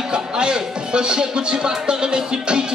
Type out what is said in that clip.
Aê, eu chego te matando nesse beat.